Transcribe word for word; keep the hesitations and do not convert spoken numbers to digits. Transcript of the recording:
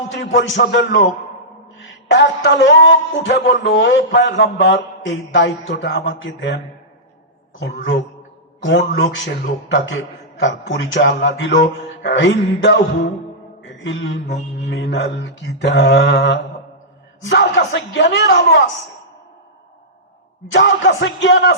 মন্ত্রী পরিষদের লোক, একটা লোক উঠে বলল, ও পয়গম্বর, এই দায়িত্বটা আমাকে দেন। কোন লোক? কোন লোক? সে লোকটাকে তার পরিচয় আল্লাহ দিল, ইনদাহু ইলমুম মিনাল কিতাব, যার কাছে জ্ঞানের আলো আছে, যার কাছে জ্ঞান আছে।